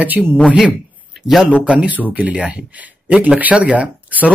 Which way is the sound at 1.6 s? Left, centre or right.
Right.